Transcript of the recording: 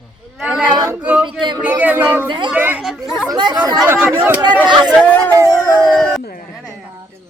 എല്ലാവർക്കും.